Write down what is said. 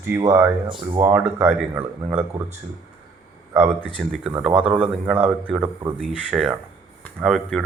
പോസിറ്റീവായ ഒരുപാട് കാര്യങ്ങൾ നിങ്ങളെക്കുറിച്ച് ആ വ്യക്തി ചിന്തിക്കുന്നുണ്ട്. മാത്രമല്ല, നിങ്ങൾ ആ വ്യക്തിയുടെ പ്രതീക്ഷയാണ്, ആ വ്യക്തിയുടെ.